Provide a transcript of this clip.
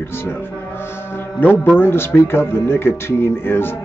To sniff. No burn to speak of. The nicotine is